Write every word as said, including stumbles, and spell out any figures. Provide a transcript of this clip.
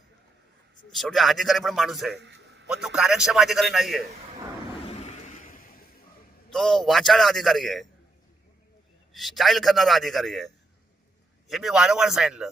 शेवटी अधिकारी पण माणूस आहे, पण तो कार्यक्षम अधिकारी नाही आहे, तो वाचाळ अधिकारी आहे, स्टाईल करणारा अधिकारी आहे, हे मी वारंवार सांगितलं.